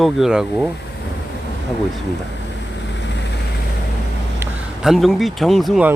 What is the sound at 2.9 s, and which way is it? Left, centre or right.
Vehicle, left.